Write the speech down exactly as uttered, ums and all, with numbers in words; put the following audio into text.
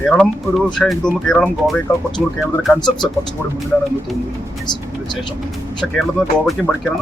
കേരളം ഒരു പക്ഷേ എനിക്ക് തോന്നുന്നു കേരളം ഗോവയേക്കാൾ കുറച്ചും കൂടി കേരളത്തിന്റെ കൺസെപ്റ്റ്സ് കുറച്ചും കൂടി മുന്നിലാണ് എന്ന് തോന്നുന്നു ഈ സിറ്റിന് ശേഷം. പക്ഷേ കേരളത്തിൽ നിന്ന് ഗോവയ്ക്കും പഠിക്കാനാണ്.